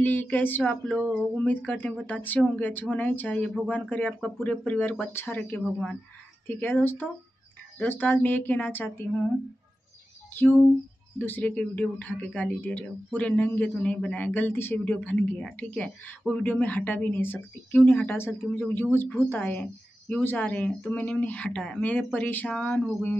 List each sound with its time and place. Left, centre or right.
0.0 s speech: left
10.3 s speech: left
14.5 s speech: left
14.9 s speech: left